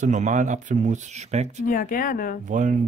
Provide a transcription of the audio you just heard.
Normalen Apfelmus schmeckt. Ja, gerne. Wollen